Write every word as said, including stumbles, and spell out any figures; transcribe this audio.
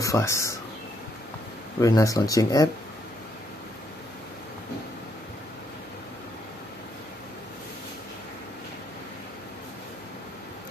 Fast. Very nice launching app.